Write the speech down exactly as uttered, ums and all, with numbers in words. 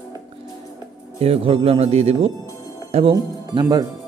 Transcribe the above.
এভাবে ঘরগুলো আমরা দিয়ে দেব এবং নাম্বার।